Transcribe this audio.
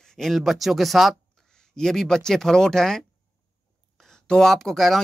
इन बच्चों के साथ। ये भी बच्चे फरोट हैं। तो आपको कह रहा हूँ।